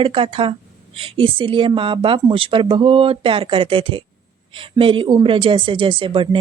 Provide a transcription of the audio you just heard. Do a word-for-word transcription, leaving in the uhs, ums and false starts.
लड़का था, इसलिए माँ बाप मुझ पर बहुत प्यार करते थे। मेरी उम्र जैसे जैसे बढ़ने।